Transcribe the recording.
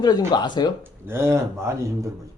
힘들어진 거 아세요? 네, 많이 힘들고.